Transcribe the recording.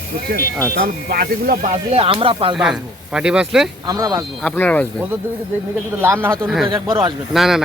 বুঝছেন? আচ্ছা। কারণ পার্টিগুলো বাঁচলে আমরা বাঁচবো। পার্টি বাঁচলে আমরা বাঁচবো। আপনারা বাঁচবেন। ওদের দিকে যদি লাভ না হয় তো একবারও আসবে না। না না।